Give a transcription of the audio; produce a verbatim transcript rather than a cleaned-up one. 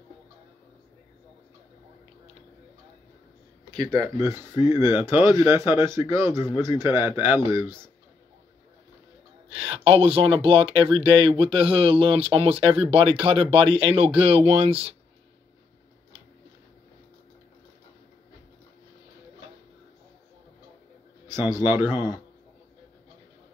Keep that. The, see, I told you that's how that shit goes. Just listening to that at the ad-libs. I was on the block every day with the hoodlums. Almost everybody caught a body, ain't no good ones. Sounds louder, huh?